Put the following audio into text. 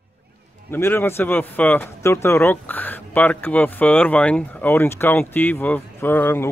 Намираме се в Turtle Rock парк в Ирвайн, Ориндж Каунти, в